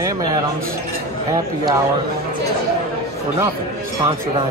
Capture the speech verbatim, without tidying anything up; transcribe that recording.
Sam Adams Happy Hour for nothing. Sponsored on.